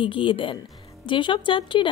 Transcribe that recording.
এগিয়ে দেন। যেসব যাত্রীরা